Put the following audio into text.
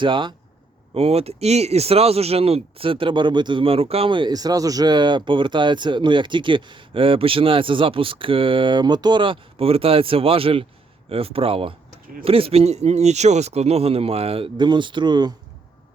От, і сразу же, ну, це треба робити двома руками, і сразу же повертається, ну, як тільки починається запуск мотора, повертається важель вправо. В принципі, нічого складного немає. Демонструю.